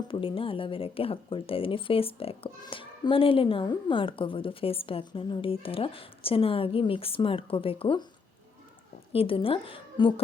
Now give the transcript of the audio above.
ಪುಡಿನ ಅಲೋವೆರಾಕ್ಕೆ ಹಾಕ್ಕೊಳ್ತಾ ಇದ್ದೀನಿ. ಫೇಸ್ ಪ್ಯಾಕು ಮನೆಯಲ್ಲೇ ನಾವು ಮಾಡ್ಕೋಬೋದು ಫೇಸ್ ಪ್ಯಾಕ್ನ. ನೋಡಿ, ಈ ಥರ ಚೆನ್ನಾಗಿ ಮಿಕ್ಸ್ ಮಾಡ್ಕೋಬೇಕು ಇದನ್ನು ಮುಖ.